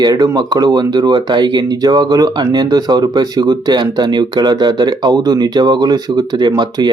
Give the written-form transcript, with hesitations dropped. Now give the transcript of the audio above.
ಎರಡು ಮಕ್ಕಳು ಹೊಂದಿರುವ ತಾಯಿಗೆ ನಿಜವಾಗಲೂ 11,000 ರೂಪಾಯಿ ಸಿಗುತ್ತೆ ಅಂತ ನೀವು ಕೇಳೋದಾದರೆ, ಹೌದು, ನಿಜವಾಗಲೂ ಸಿಗುತ್ತದೆ. ಮತ್ತು.